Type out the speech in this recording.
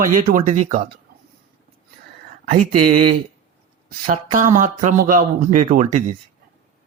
అయ్యేటువంటిది కాదు. అయితే సత్తా మాత్రముగా ఉండేటువంటిది ఇది.